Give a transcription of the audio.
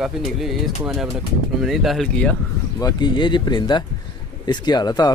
काफ़ी निकली हुई है, इसको मैंने अपने कबूतरों में नहीं दाखिल किया। बाकी ये जी परिंदा, इसकी हालत आप।